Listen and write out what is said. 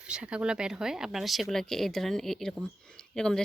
শাখাগুলো বের হয়, আপনারা সেগুলোকে এই ধরনের এরকম এরকম যে।